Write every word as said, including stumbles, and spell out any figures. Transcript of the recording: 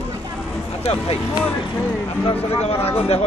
আচ্ছা ভাই, আপনার সাথে আমার আগে দেখা।